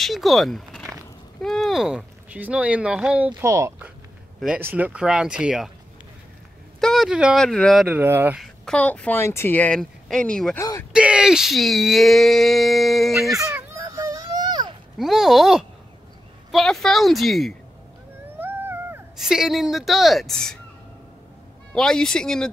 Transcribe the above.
She gone? Oh, she's not in the whole park. Let's look round here. Da da da da da da. Can't find Tienne anywhere. There she is! More? But I found you. Sitting in the dirt. Why are you sitting in the